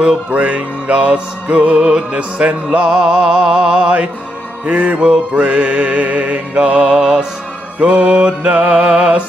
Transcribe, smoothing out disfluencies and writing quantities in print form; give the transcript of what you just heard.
Will bring us goodness and light. He will bring us goodness.